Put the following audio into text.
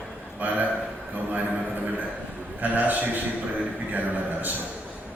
ബാല കൗമാരി മക്കളുടെ കലാശേഷി പ്രകടിപ്പിക്കാനുള്ള ഒരു അവസരം.